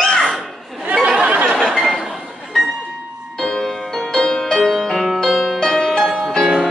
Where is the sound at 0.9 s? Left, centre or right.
Right.